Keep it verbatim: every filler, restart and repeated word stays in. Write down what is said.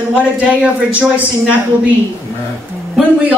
And what a day of rejoicing that will be. When we